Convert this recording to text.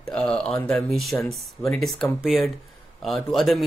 On the emissions when it is compared to other